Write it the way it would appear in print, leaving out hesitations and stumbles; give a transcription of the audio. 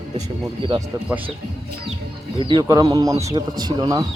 দেশি মুরগি রাস্তার পাশে। ভিডিও করার মন মানসিকতা ছিল না।